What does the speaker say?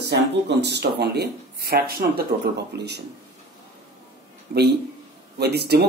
Sample consists of only a fraction of the total population. By this